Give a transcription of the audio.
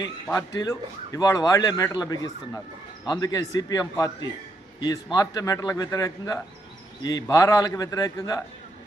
పార్టీలు ఇవాళ వాళ్లే మీటర్లు బిగిస్తున్నారు. అందుకే సిపిఎం పార్టీ ఈ స్మార్ట్ మీటర్లకు వ్యతిరేకంగా, ఈ భారాలకు వ్యతిరేకంగా.